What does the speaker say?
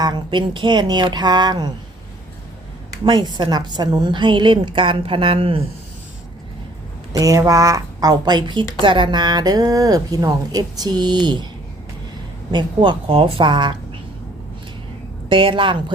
างเป็นแค่แนวทาง ไม่สนับสนุนให้เล่นการพนัน แต่ว่าเอาไปพิจารณาเด้อพี่น้อง FC แม่ครัวขอฝาก แต่ล่างเพิ่น